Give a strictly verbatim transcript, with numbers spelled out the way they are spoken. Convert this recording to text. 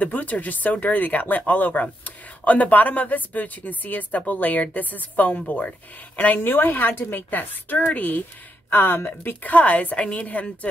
The boots are just so dirty. They got lint all over them. On the bottom of his boots, you can see it's double layered. This is foam board. And I knew I had to make that sturdy um, because I need him to